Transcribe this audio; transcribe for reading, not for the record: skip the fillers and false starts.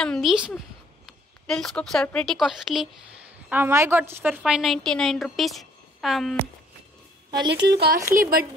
These telescopes are pretty costly. I got this for 599 rupees. A little costly, but